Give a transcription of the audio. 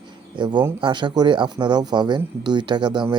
এবং আশা করি আপনারাও পাবেন 2 টাকা দামে।